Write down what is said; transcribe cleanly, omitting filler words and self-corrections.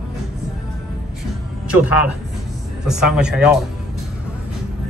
就它了，这三个全要了。